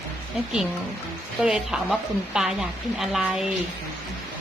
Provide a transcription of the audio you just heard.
แม่กิ่งก็เลยถามว่าคุณตาอยากกินอะไร